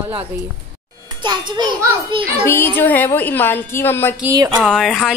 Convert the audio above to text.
आ गई है। अभी जो है वो ईमान की मम्मा की और।